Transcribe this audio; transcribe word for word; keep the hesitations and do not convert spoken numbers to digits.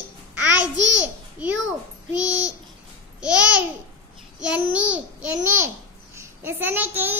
I G U V A N E N A S N A K.